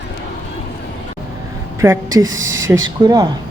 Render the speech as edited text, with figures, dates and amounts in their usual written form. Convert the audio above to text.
Practice শেষ করা।